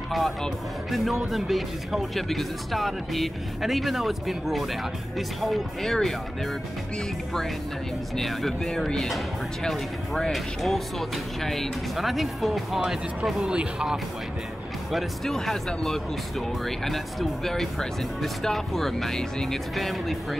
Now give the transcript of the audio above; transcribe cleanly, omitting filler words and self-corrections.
Part of the Northern Beaches culture because it started here, and even though it's been brought out, this whole area, there are big brand names now. Bavarian, Fratelli Fresh, all sorts of chains, and I think Four Pines is probably halfway there, but it still has that local story and that's still very present. The staff were amazing. It's family friendly.